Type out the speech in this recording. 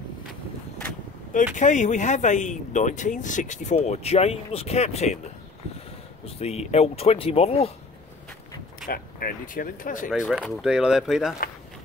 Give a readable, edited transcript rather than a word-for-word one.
Okay, we have a 1964 James Captain. It was the L20 model at Andy Tienen Classics. Very reputable dealer there, Peter.